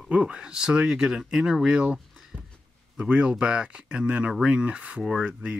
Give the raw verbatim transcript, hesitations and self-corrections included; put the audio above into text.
Ooh, so there you get an inner wheel, the wheel back, and then a ring for the